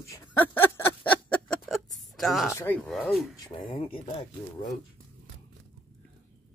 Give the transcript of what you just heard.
Stop. He's a straight roach, man. Get back, you roach.